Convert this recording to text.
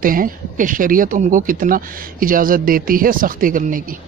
हैं कि शरीयत उनको कितना इजाज़त देती है सख्ती करने की।